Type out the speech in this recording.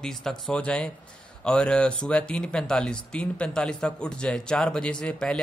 तक सो जाएं और सुबह 3:45 तक उठ जाए। 4 बजे से पहले।